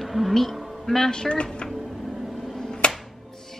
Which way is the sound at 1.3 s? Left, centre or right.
Left.